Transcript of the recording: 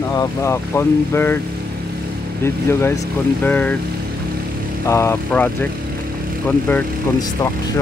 Of convert video guys, convert project, convert construction.